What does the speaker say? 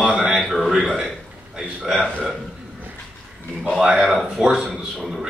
On to anchor a relay. I used to have to, well, I had to force him to swim the